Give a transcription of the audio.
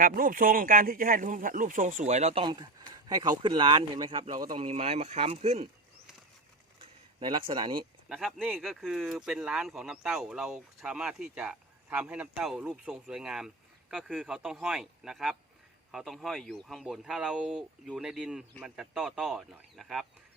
ครับรูปทรงการที่จะให้รูปทรงสวย เราต้องให้เขาขึ้นล้านเห็นไหมครับ เราก็ต้องมีไม้มาค้ำขึ้น ในลักษณะนี้นะครับ นี่ก็คือเป็นร้านของน้ำเต้า เราสามารถที่จะทำให้น้ำเต้ารูปทรงสวยงาม ก็คือเขาต้องห้อยนะครับ เขาต้องห้อยอยู่ข้างบน ถ้าเราอยู่ในดินมันจะต้อๆหน่อยนะครับ